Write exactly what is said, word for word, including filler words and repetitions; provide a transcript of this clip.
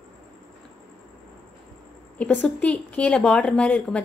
இப்போ சுற்றி கீழே பார்டர் மாதிரி இருக்கும்.